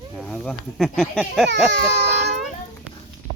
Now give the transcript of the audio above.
Ah, ba?